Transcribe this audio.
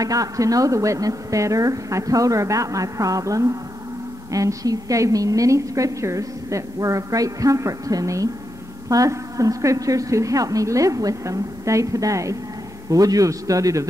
I got to know the witness better, I told her about my problems, and she gave me many scriptures that were of great comfort to me, plus some scriptures to help me live with them day to day. Well, would you have studied if